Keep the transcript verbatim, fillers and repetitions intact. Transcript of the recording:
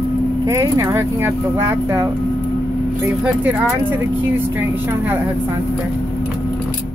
Okay, now hooking up the lap belt. We've hooked it onto the Q string. Show them how it hooks onto there.